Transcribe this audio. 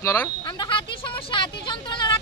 আপনারা? আমরা হাতির সমস্যা, হাতির যন্ত্রণা।